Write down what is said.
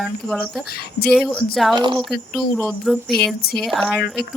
কি বলতো, যে যাও হোক একটু রৌদ্র পেয়েছে আর একটু।